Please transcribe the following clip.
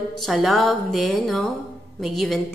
Sa love din, no? May give and